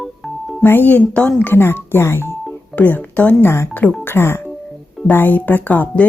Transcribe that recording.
ไม้ยืนต้นขนาดใหญ่ เปลือกต้นหนาขรุขระ ใบประกอบด้วย